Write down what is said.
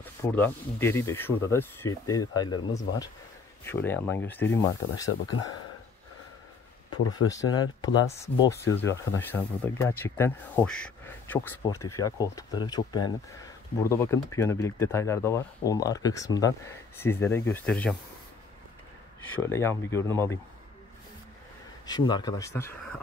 Burada deri ve şurada da süetli detaylarımız var. Şöyle yandan göstereyim mi arkadaşlar, bakın. Profesyonel Plus Boss yazıyor arkadaşlar burada. Gerçekten hoş. Çok sportif ya, koltukları çok beğendim. Burada bakın piyano black detaylar da var. Onun arka kısmından sizlere göstereceğim. Şöyle yan bir görünüm alayım. Şimdi arkadaşlar.